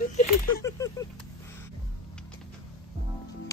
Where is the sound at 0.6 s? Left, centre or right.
Centre.